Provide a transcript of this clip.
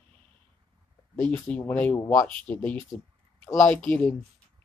They used to, when they watched it, they used to like it and